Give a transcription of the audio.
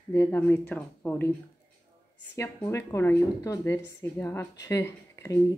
Della metropoli, sia pure con l'aiuto del sagace.